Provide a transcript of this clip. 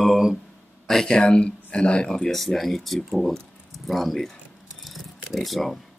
I can, and I obviously I need to call runWith later on.